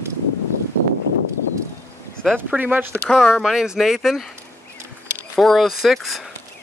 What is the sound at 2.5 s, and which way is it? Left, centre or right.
Speech, right.